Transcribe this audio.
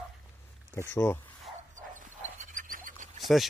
Так що все.